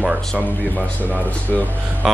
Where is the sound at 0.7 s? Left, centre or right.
Left.